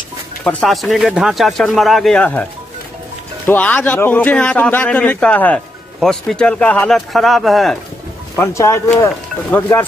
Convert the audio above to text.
प्रशासनिक ढांचा चरमरा गया है। तो आज आप पहुंचे हैं आत्मदाह करने। मिलता है, हॉस्पिटल का हालत खराब है, पंचायत रोजगार।